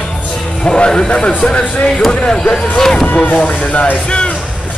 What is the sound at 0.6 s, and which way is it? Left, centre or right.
Music, left.